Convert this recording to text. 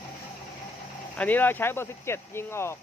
อันนี้เราใช้เบอร์ 17 ยิงออก